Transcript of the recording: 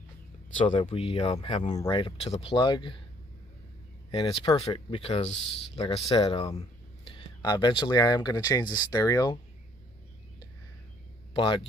so that we have them right up to the plug. And it's perfect because, like I said, eventually I am going to change the stereo, but